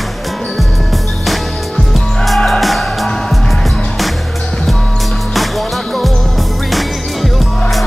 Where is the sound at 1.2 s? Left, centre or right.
Centre.